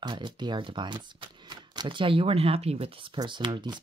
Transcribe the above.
if they are divines. But yeah, you weren't happy with this person or these.